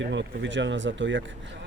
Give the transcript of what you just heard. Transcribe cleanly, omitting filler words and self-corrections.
Firma odpowiedzialna za to, jak